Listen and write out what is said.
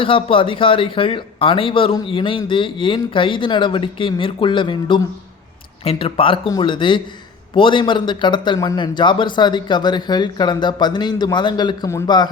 பாதுகாப்பு அதிகாரிகள் அனைவரும் இணைந்து ஏன் கைது நடவடிக்கை மேற்கொள்ள வேண்டும் என்று பார்க்கும் பொழுது, போதை மருந்து கடத்தல் மன்னன் ஜாபர் சாதிக் அவர்கள் கடந்த 15 மாதங்களுக்கு முன்பாக.